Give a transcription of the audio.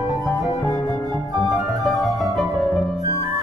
(no speech)